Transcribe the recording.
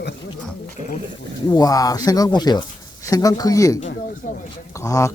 우와, 생강 보세요. 생강 크기. 아,